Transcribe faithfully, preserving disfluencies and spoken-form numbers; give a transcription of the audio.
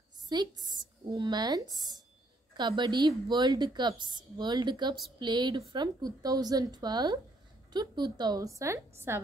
Six women's Kabaddi World Cups World Cups played from two thousand twelve to two thousand seven.